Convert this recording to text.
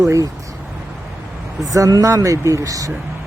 За нами більше.